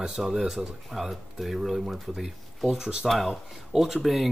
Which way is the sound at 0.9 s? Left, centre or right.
Centre.